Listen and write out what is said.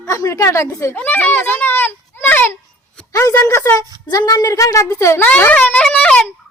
আপনার কার ডাক দিছে? না না না। এই জান কাছে জান, নান্নির কার ডাক দিছে? না না না।